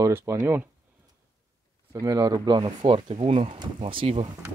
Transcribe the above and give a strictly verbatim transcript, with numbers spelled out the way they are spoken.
Spaniol. Femela are o blană foarte bună, masivă.